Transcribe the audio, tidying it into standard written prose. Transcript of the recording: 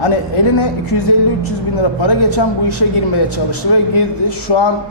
Hani eline 250-300 bin lira para geçen bu işe girmeye çalıştı ve girdi. Şu an